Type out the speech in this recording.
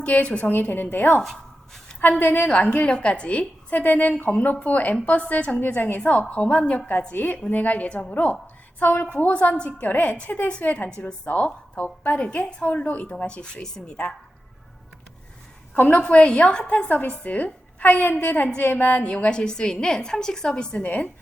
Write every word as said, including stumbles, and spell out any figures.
함께 조성이 되는데요. 한 대는 왕길역까지, 세 대는 검로포 M버스 정류장에서 검암역까지 운행할 예정으로 서울 구 호선 직결의 최대 수의 단지로서 더욱 빠르게 서울로 이동하실 수 있습니다. 검로포에 이어 핫한 서비스, 하이엔드 단지에만 이용하실 수 있는 삼식 서비스는